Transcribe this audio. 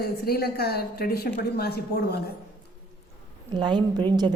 Sri Lanka tradition படி மாசி போடுவாங்க. Lime பிழிஞ்சது.